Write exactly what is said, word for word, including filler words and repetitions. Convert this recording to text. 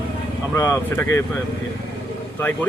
আমরা সেটাকে ট্রাই করি।